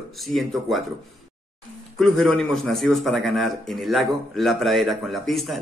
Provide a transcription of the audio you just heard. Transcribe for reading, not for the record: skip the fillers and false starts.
104. Club Jerónimos Nacidos para Ganar en el Lago La Pradera con la pista.